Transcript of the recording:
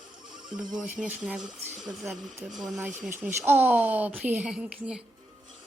By było śmieszne, jakby ktoś go zabił, to było najśmieszniejsze. O, pięknie.